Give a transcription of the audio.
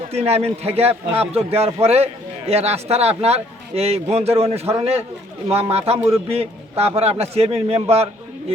তিন আমিন থেকে মাপজোক দেওয়ার পরে এ রাস্তার আপনার এই গঞ্জের অনুসরণে মাথা মুরব্বী, তারপরে আপনার চেয়ারম্যান মেম্বার,